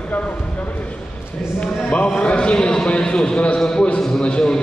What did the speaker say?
Балл Активность бойцов с красным поясом за начало.